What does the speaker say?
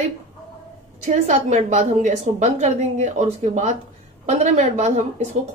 6 से 7 मिनट बाद हम गैस को बंद कर देंगे और उसके बाद 15 मिनट बाद हम इसको।